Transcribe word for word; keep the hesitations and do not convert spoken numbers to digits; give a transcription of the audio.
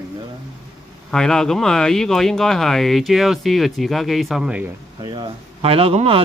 㗎啦。係啦，咁啊，依個應該係 J L C 嘅自家機芯嚟嘅。係啊。係啦，咁啊。